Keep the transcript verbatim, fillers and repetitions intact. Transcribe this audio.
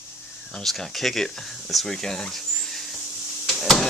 I'm just gonna kick it this weekend.